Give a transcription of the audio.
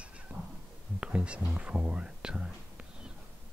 Increasing 4 times.